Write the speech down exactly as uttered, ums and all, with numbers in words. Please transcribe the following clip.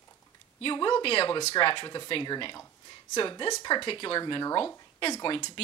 You will be able to scratch with a fingernail. So this particular mineral is going to be